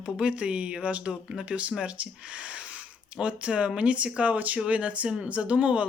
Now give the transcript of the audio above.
Побити і аж до напівсмерті. От мені цікаво, чи ви над цим задумували.